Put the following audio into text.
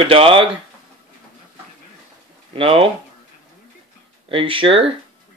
A dog? No? Are you sure?